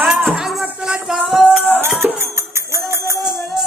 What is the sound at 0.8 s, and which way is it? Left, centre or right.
Music, centre.